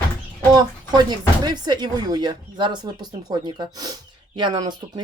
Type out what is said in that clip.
О, ходник закрився і воює. Зараз випустимо ходника. Я на наступний.